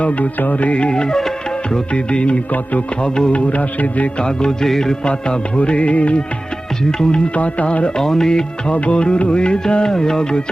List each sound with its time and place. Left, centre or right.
0.0 s music: left
1.9 s music: left
3.3 s music: left
4.2 s music: left
4.6 s music: centre
5.0 s music: left
7.3 s music: left
7.9 s music: centre
8.6 s music: left